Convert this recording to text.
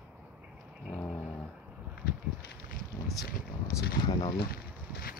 Masya Allah, subhanallah.